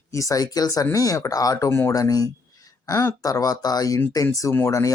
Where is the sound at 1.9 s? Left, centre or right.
Left.